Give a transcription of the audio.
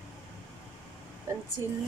เป็นชิ้น